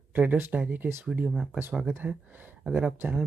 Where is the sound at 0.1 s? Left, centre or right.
Right.